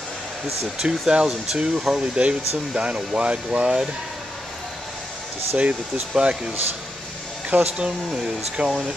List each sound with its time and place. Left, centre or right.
0.7 s speech: centre
5.6 s speech: right
7.4 s speech: right